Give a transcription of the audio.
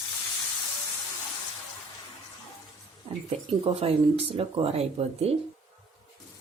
అంతే, ఇంకో 5 మినిట్స్లో కూర అయిపోద్ది.